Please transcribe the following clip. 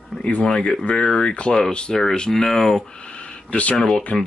Even when I get very close, there is no discernible